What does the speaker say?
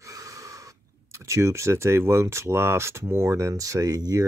tubes that they won't last more than, say, a year.